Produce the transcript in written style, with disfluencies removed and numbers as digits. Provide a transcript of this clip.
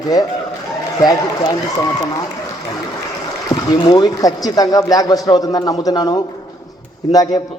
Thank you so much అన్న. ఈ movie ఖచ్చితంగా బ్లాక్ బస్టర్ అవుతుందని నమ్ముతున్నాను. ఇందాకే.